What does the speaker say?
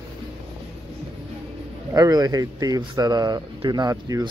I really hate thieves that do not use